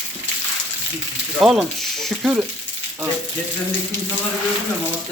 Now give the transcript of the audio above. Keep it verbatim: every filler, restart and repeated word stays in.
Oğlum şükür. Depremdeki insanları gördüm ya Malatya.